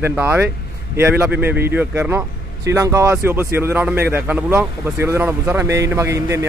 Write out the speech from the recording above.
මෙතෙන්ට ආවේ. ඒ ඇවිල්ලා අපි මේ වීඩියෝ එක කරනවා. ශ්‍රී ලංකා වාසී ඔබ සියලු දෙනාටම මේක දැක ගන්න පුළුවන්. ඔබ සියලු දෙනාටම බුදුසරණයි. මේ ඉන්නේ මගේ ඉන්දියන්.